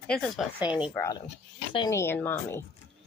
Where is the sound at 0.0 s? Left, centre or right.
Centre.